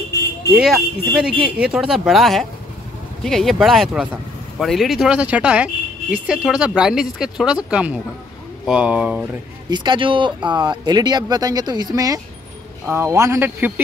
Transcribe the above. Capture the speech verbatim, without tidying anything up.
ये इसमें देखिए ये थोड़ा सा बड़ा है, ठीक है, ये बड़ा है थोड़ा सा, और L E D थोड़ा सा छोटा है, इससे थोड़ा सा ब्राइटनेस इसके थोड़ा सा कम होगा। और इसका जो L E D आप बताएंगे तो इसमें one hundred fifty.